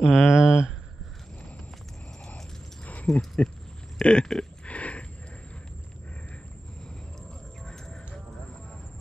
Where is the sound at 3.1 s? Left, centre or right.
Centre.